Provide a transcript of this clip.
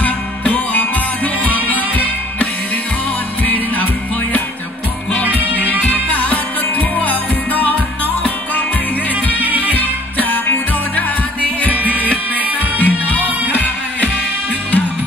ทั่วมาทั่วเมืองไม่ได้นอนไม่ได้หลับเพราะอยากจะพบคนดีมาจนทั่วอุดรน้องก็ไม่เห็นมีจากอุดรธานีพี่ไปตามที่น้องคายถึงลำ